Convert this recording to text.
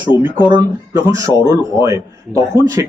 সমীকরণ যখন সরল হয় তখন সেটা।